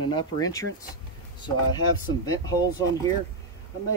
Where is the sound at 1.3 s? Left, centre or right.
Centre.